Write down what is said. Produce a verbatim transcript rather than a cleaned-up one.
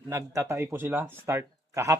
Nagtatay po sila start kahapon.